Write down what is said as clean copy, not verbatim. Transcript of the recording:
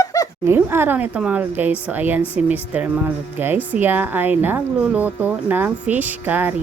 Ngayong araw nito mga lod guys, so ayan si Mr. mga lod guys, siya ay nagluluto ng fish curry.